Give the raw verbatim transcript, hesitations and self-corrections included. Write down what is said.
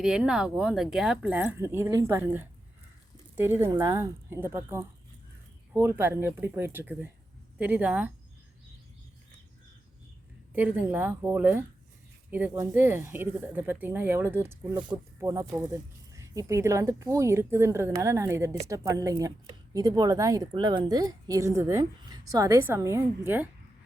இது என்ன ஆகும், அந்த கேப்பில் இதுலேயும் பாருங்கள், தெரியுதுங்களா? இந்த பக்கம் ஹோல் பாருங்கள் எப்படி போயிட்டுருக்குது, தெரியுதா? தெரியுதுங்களா ஹோலு? இதுக்கு வந்து இதுக்கு அதை பார்த்திங்கன்னா எவ்வளோ தூரத்துக்குள்ளே குத்து போனால் போகுது. இப்போ இதில் வந்து பூ இருக்குதுன்றதுனால நான் இதை டிஸ்டர்ப் பண்ணலைங்க. இது போல் தான் இதுக்குள்ளே வந்து இருந்தது. ஸோ அதே சமயம் இங்கே.